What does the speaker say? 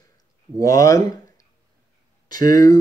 1, 2,